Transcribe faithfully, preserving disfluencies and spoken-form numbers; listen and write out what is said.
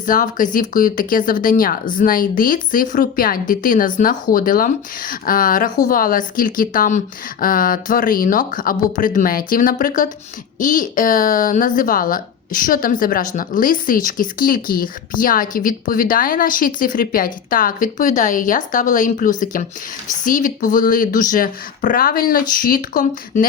За вказівкою таке завдання: знайди цифру п'ять. Дитина знаходила, рахувала, скільки там тваринок або предметів, наприклад, і е, називала. Що там зображено? Лисички, скільки їх? п'ять. Відповідає нашій цифрі п'ять? Так, відповідає. Я ставила їм плюсики. Всі відповіли дуже правильно, чітко, не